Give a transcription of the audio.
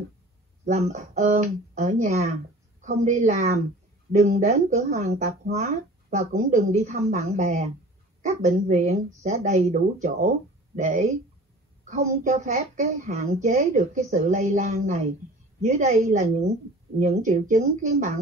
Làm ơn ở nhà, không đi làm, đừng đến cửa hàng tạp hóa và cũng đừng đi thăm bạn bè. Các bệnh viện sẽ đầy đủ chỗ để không cho phép cái hạn chế được cái sự lây lan này. Dưới đây là những triệu chứng khiến bạn.